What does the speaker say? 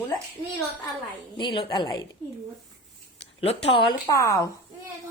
แล้ว นี่รถอะไร นี่รถอะไร ไม่รู้ รถทอหรือเปล่า นี่